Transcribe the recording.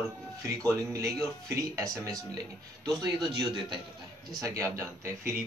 Free calling मिलेगी और free SMS मिलेंगे। दोस्तों ये तो जियो देता ही रहता है, जैसा कि आप जानते हैं, फ्री।